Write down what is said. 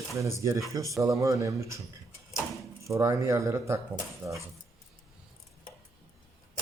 Etmeniz gerekiyor. Sıralama önemli çünkü. Sonra aynı yerlere takmamız lazım.